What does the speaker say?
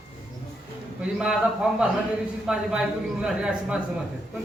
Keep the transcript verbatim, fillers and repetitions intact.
म्हणजे माझा फॉर्म भरला त्या दिवशीच माझी बायको निवडून आली अशी माणसं म्हणतात, पण.